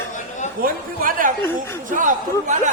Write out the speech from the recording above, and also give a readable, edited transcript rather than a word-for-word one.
คนที่วัดอ่ะกูชอบคนที่วัดอ่ะ